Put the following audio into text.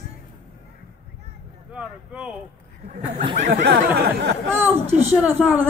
Gotta go. Well, you should have thought of that.